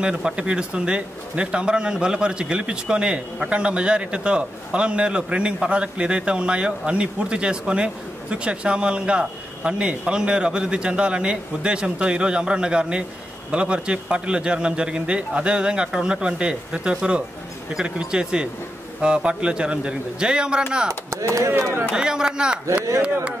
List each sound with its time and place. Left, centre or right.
0.0 s speech: centre
21.9 s speech: centre